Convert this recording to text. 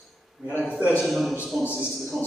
We had over 1,300 responses to the